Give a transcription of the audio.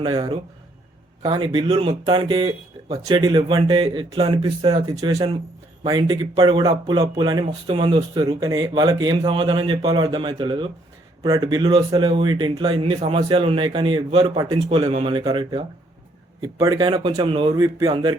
అయ్యారు. కానీ బిల్లులు మొత్తానికి వచ్చేటి లేవంటే ఎట్లా అనిపిస్తుంది ఆ సిచ్యువేషన్. మా ఇంటికి ఇప్పటి కూడా అప్పులు అప్పులు అని మస్తు మంది వస్తారు. కానీ వాళ్ళకి ఏం సమాధానం చెప్పాలో అర్థమవుతలేదు. ఇప్పుడు అటు బిల్లులు వస్తలేవు, ఇటు ఇంట్లో ఇన్ని సమస్యలు ఉన్నాయి, కానీ ఎవ్వరు పట్టించుకోలేదు మమ్మల్ని కరెక్ట్గా. ఇప్పటికైనా కొంచెం నోరు విప్పి అందరికి.